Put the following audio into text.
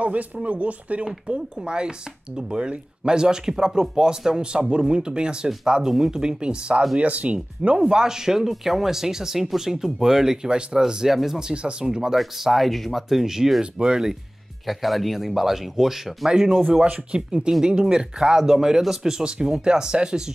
Talvez pro meu gosto teria um pouco mais do Burley, mas eu acho que pra proposta é um sabor muito bem acertado, muito bem pensado e assim, não vá achando que é uma essência 100% Burley que vai te trazer a mesma sensação de uma Dark Side, de uma Tangiers Burley, que é aquela linha da embalagem roxa. Mas, de novo, eu acho que entendendo o mercado, a maioria das pessoas que vão ter acesso a esse